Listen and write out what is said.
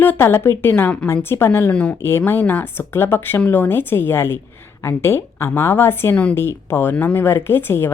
తలపెట్టిన మంచి పనులను ఏమైనా శుక్లపక్షంలోనే చెయ్యాలి. అంటే అమావాస్య నుండి పౌర్ణమి వరకే చేయవచ్చు.